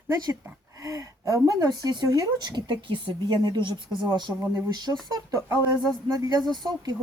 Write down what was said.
Значить так, у мене ось є огірочки такі собі, я не дуже б сказала, що вони вищого сорту, але для засолки.